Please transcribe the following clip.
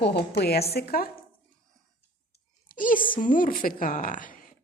Песика і смурфика.